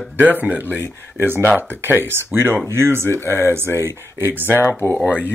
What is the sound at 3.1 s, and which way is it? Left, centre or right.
Speech, left.